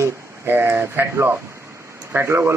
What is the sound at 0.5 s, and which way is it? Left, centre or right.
Speech, right.